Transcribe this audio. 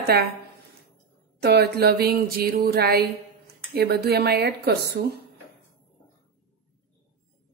હતા તજ, લવિંગ, જીરું, રાઈ એ બધું એમાં એડ કરશું.